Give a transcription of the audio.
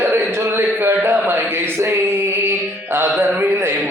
சொல்லி கடமையை செய், அதன் விளை.